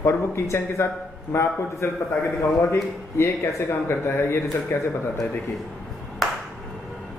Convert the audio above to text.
और वो कीचेन के साथ मैं आपको रिजल्ट बता के दिखाऊंगा कि ये कैसे काम करता है, ये रिजल्ट कैसे बताता है। देखिए।